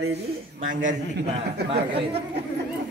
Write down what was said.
ఇది, మాంగారింటికి మార్గం ఇది.